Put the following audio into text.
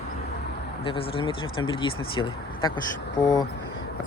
Де ви зрозумієте, що автомобіль дійсно цілий. Також по